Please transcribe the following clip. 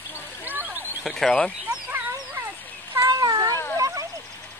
Look, Caroline.